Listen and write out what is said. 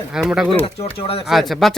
আর মোটা গরু। চড় চড়া। আচ্ছা, বাচ্চা।